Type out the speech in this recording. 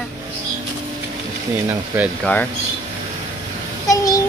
It's Ninang's red car.